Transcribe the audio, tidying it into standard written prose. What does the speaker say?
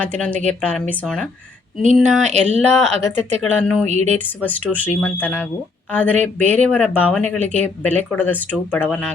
ಮಾತಿನೊಂದಿಗೆ ಪ್ರಾರಂಭಿಸೋಣ. ನಿನ್ನ ಎಲ್ಲ ಅಗತ್ಯತೆಗಳನ್ನು ಈಡೇರಿಸುವಷ್ಟು ಶ್ರೀಮಂತನಾಗು, ಆದರೆ ಬೇರೆಯವರ ಭಾವನೆಗಳಿಗೆ ಬೆಲೆ ಕೊಡದಷ್ಟು ಬಡವನಾಗು.